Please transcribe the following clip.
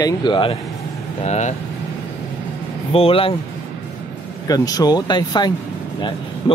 Cánh cửa này. Đấy. Vô lăng, cần số, tay phanh. Đấy.